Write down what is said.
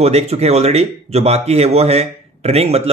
वो देख चुके हैं ऑलरेडी। जो बाकी है वो है ट्रेनिंग, मतलब।